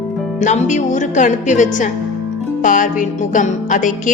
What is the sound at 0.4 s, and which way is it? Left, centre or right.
Speech, left.